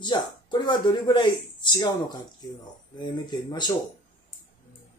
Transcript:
じゃあ、これはどれぐらい違うのかっていうのを、ね、見てみましょう。